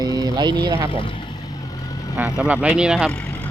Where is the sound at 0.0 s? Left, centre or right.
Right.